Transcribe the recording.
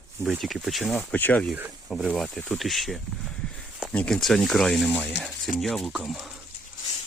Бо я тільки почав їх обривати. Тут іще ні кінця, ні краю немає цим яблукам.